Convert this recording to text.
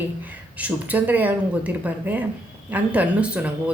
ಶುಭಚಂದ್ರ ಯಾರು ಗೊತ್ತಿರಬಾರ್ದೆ ಅಂತ ಅನ್ನಿಸ್ತು ನಂಗೆ.